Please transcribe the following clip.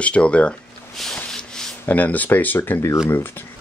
Still there. And then the spacer can be removed.